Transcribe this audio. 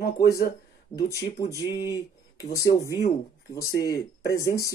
Uma coisa do tipo de que você ouviu, que você presenciou.